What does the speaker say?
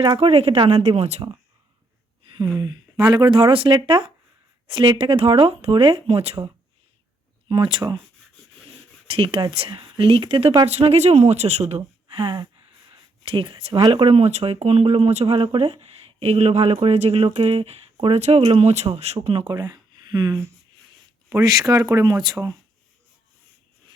রাখো, রেখে ডান হাত দিয়ে মোছো। ভালো করে ধরো স্লেটটা, স্লেটটাকে ধরো, ধরে মোছো, মোছো। ঠিক আছে, লিখতে তো পারছো না কিছু, মোছো শুধু। হ্যাঁ ঠিক আছে, ভালো করে মোছো, এই কোনগুলো মোছো ভালো করে, এগুলো ভালো করে যেগুলোকে করেছো ওগুলো মোছো শুকনো করে। পরিষ্কার করে মোছো।